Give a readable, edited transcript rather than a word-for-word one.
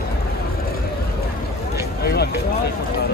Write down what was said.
얼마 안 돼요.